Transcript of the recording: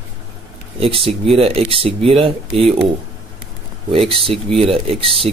X كبيرة X كبيرة AO و X كبيرة X.